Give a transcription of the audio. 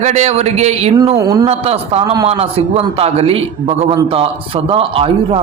ಹೆಗಡೆ ಅವರಿಗೆ ಇನ್ನೂ ಉನ್ನತ ಸ್ಥಾನಮಾನ ಸಿಗುವಂತಾಗಲಿ. ಭಗವಂತ ಸದಾ ಆಯುರ.